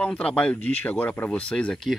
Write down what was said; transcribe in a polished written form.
Um trabalho de isca agora para vocês aqui.